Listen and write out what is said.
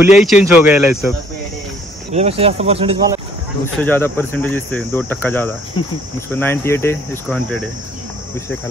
हुलिया ही चेंज हो गया है सब। तुझ्यापेक्षा जास्त पर्सेंटेज मला। उससे ज़्यादा परसेंटेज इससे 2% ज़्यादा। उसको 98 है, इसको 100 है। उससे।